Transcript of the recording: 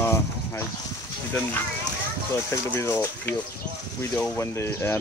I didn't so I take the video when they add.